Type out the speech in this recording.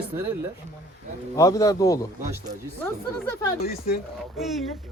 Nereliler? Abiler Doğulu. Baş tacı. Nasılsınız efendim? İyisin. Değilim.